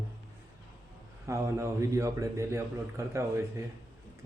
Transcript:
આવા નવા વીડિયો આપણે ડેલી અપલોડ કરતા હોય છે.